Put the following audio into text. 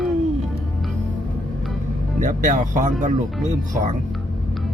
เดี๋ยวไปเอาของกันลูกลืมของ